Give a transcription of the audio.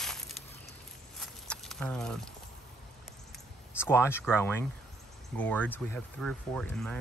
Squash growing, gourds. We have 3 or 4 in there.